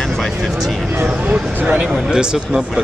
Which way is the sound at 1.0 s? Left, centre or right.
Right.